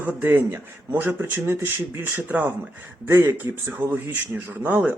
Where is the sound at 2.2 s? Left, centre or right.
Right.